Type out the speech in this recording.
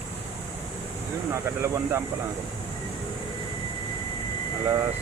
Yun, nakadalawang daan pa lang ako. Alas